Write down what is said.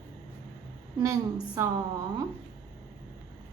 1 2